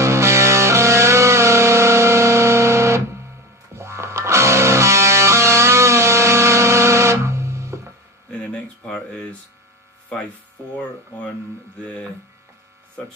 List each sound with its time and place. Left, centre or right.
0.0 s music: right
8.3 s a sound: centre
11.8 s hum: centre